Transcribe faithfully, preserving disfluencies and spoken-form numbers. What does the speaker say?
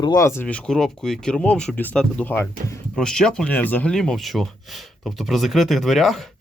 Пролазив між коробкою і кермом, щоб дістати до гальм. Про зчеплення я взагалі мовчу. Тобто при закритих дверях.